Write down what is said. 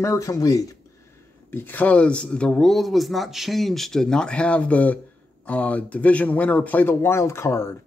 American League, because the rule was not changed to not have the division winner play the wild card.